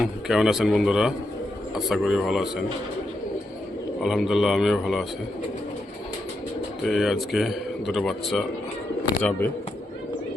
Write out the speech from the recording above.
কেমন আছেন বন্ধুরা? আশা করি ভালো আছেন। আলহামদুলিল্লাহ, আমিও ভালো আছি। তো এই আজকে দুটো বাচ্চা যাবে।